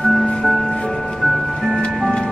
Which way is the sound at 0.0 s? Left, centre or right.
Centre.